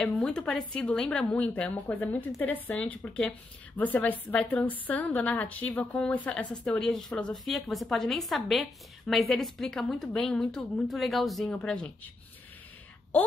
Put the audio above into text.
É muito parecido, lembra muito, é uma coisa muito interessante, porque você vai trançando a narrativa com essas teorias de filosofia que você pode nem saber, mas ele explica muito bem, muito, muito legalzinho pra gente.